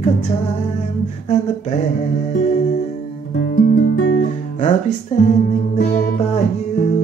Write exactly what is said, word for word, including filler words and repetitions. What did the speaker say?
Good time and the bad. I'll be standing there by you.